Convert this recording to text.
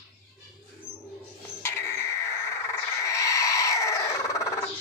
(no speech)